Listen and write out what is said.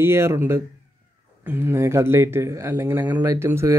ചെയ്യാറുണ്ട്. കട്ട്ലേറ്റ് അല്ലെങ്കിൽ അങ്ങനെയുള്ള ഐറ്റംസ്.